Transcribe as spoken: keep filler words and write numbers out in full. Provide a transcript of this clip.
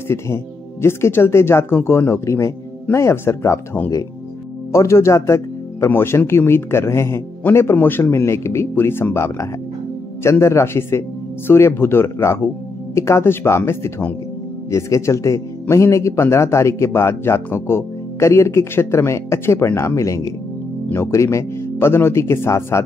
स्थित हैं, जिसके चलते जातकों को नौकरी में नए अवसर प्राप्त होंगे और जो जातक प्रमोशन की उम्मीद कर रहे हैं उन्हें प्रमोशन मिलने की भी पूरी संभावना है। चंद्र राशि से सूर्य, बुध और राहु एकादश भाव में स्थित होंगे, जिसके चलते महीने की पंद्रह तारीख के बाद जातकों को करियर के क्षेत्र में अच्छे परिणाम मिलेंगे। नौकरी में पदोन्नति के साथ साथ।